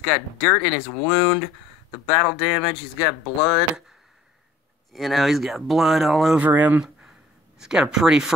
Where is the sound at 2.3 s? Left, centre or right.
Centre.